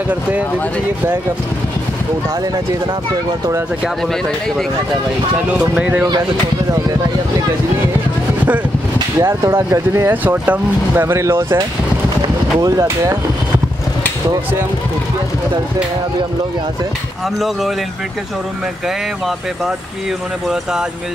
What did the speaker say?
करते हैं बीबी जी, ये बैग अब उठा लेना चाहिए था ना आपको एक बार, थोड़ा सा क्या बोलना चाहिए इसके बारे में? देखा था भाई, चलो। तुम नहीं देखोगे ऐसे छोड़ते जाओगे। भाई अपने गजनी है। यार थोड़ा गजनी है, short term memory loss है, भूल जाते हैं। तो से हम चलते हैं अभी हम लोग यहाँ से। हम लोग रॉयल एनफील्ड के शोरूम में गए, वहाँ पे बात की, उन्होंने बोला था आज मिल।